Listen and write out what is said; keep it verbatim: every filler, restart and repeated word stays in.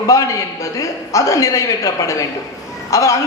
குர்பானி என்பது அது நிறைவேற்றப்பட வேண்டும். அவர்.